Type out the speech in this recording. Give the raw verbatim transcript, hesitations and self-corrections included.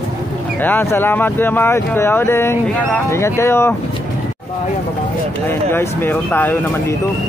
Ayan, salamat Kuya Mark, Kuya Odeng. Ingat, ha? Ingat kayo. Ayan guys, meron tayo naman dito.